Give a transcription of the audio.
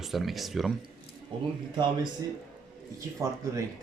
Göstermek istiyorum. Onun hitabesi iki farklı renkte.